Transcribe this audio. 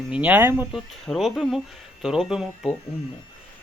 Міняємо тут, робимо, то робимо по уму.